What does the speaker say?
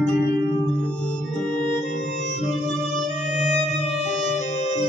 (no speech)